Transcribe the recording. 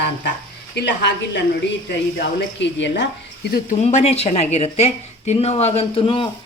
ಅಂತ. ಇಲ್ಲ, ಹಾಗಿಲ್ಲ ನೋಡಿ. ಇದು ಅವಲಕ್ಕಿ ಇದೆಯಲ್ಲ, ಇದು ತುಂಬಾ ಚೆನ್ನಾಗಿರುತ್ತೆ ತಿನ್ನೋವಾಗಂತೂ.